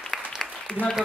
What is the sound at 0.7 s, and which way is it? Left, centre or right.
Applause, left.